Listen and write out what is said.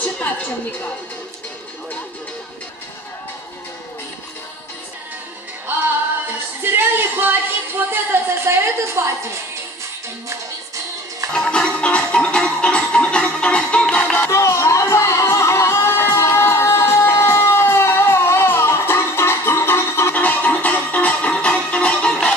Так, чем никак. Теряли батник, вот этот, это этот батник.